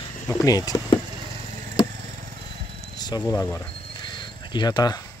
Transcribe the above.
No cliente. Só vou lá agora. Aqui já tá.